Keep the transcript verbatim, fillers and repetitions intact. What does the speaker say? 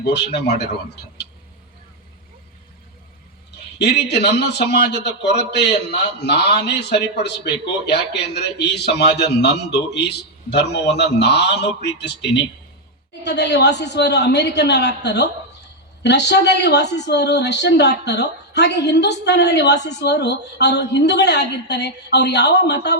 ಘೋಷಣೆ ಮಾಡಿರುವಂಥದ್ದು. ಈ ರೀತಿ ನನ್ನ ಸಮಾಜದ ಕೊರತೆಯನ್ನ ನಾನೇ ಸರಿಪಡಿಸಬೇಕು. ಯಾಕೆ ಅಂದ್ರೆ ಈ ಸಮಾಜ ನಂದು, ಈ ಧರ್ಮವನ್ನ ನಾನು ಪ್ರೀತಿಸ್ತೀನಿ. ಅಮೆರಿಕದಲ್ಲಿ ವಾಸಿಸುವವರು ಅಮೆರಿಕನ್ನರಾಗ್ತಾರೋ, ರಷ್ಯಾದಲ್ಲಿ ವಾಸಿಸುವವರು ರಷ್ಯನ್ರಾಗ್ತಾರೋ, ಹಾಗೆ ಹಿಂದೂಸ್ತಾನದಲ್ಲಿ ವಾಸಿಸುವವರು ಅವರು ಹಿಂದೂಗಳೇ ಆಗಿರ್ತಾರೆ. ಅವರು ಯಾವ ಮತ.